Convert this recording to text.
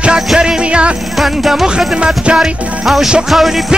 کاک کەریمیە بەندەم و خدمەتکاری ئەو شو قەولی.